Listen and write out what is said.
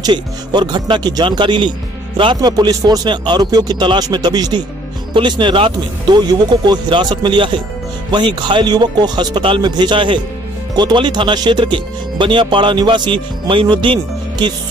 पहुंचे और घटना की जानकारी ली। रात में पुलिस फोर्स ने आरोपियों की तलाश में दबिश दी। पुलिस ने रात में 2 युवकों को हिरासत में लिया है। वहीं घायल युवक को अस्पताल में भेजा है। कोतवाली थाना क्षेत्र के बनियापाड़ा निवासी मईनुद्दीन की